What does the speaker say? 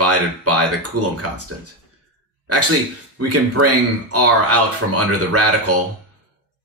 Divided by the Coulomb constant. Actually, we can bring R out from under the radical.